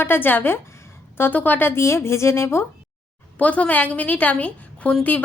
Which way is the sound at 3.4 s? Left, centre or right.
Left.